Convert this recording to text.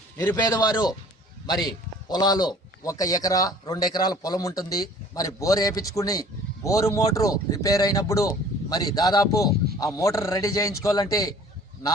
నిరుపేదవారు మరి పొలాలు 1 ఎకరా 2 ఎకరాల పొలం ఉంటుంది. మరి బోరు వేయించుకుని bore motor repair అయినప్పుడు మరి దాదాపు ఆ మోటార్ రెడీ చేయించుకోవాలంటే.